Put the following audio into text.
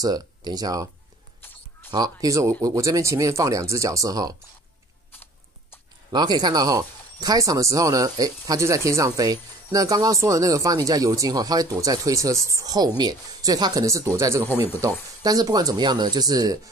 等一下啊，好，譬如说我这边前面放两只角色哈，然后可以看到哈，开场的时候呢，它就在天上飞。那刚刚说的那个发明家尤金哈，他会躲在推车后面，所以他可能是躲在这个后面不动。但是不管怎么样呢，就是。